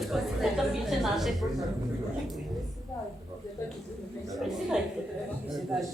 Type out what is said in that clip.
Там більше наших. Присідайте.